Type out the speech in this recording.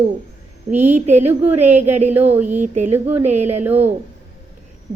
ఈ తెలుగు రేగడిలో, ఈ తెలుగు నేలలో.